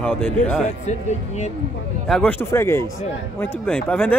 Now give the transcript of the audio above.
Dele já. 700, 500. É a gosto do freguês. É. Muito bem. Para vender?